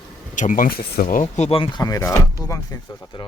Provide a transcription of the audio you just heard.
전방 센서, 후방 카메라, 후방 센서 다 들어가.